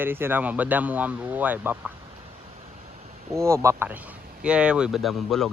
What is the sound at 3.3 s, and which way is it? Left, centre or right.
Speech, centre.